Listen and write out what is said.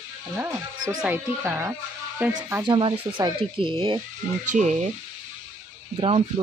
है ना, सोसाइटी का। फ्रेंड्स, आज हमारे सोसाइटी के नीचे ग्राउंड फ्लोर।